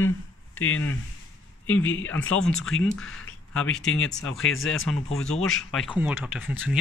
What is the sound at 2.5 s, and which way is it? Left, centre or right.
Speech, left.